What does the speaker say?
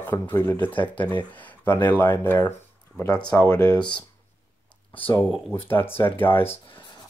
Couldn't really detect any vanilla in there, but that's how it is. So with that said, guys,